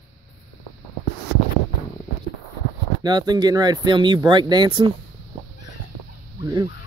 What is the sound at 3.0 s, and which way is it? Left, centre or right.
Speech, centre.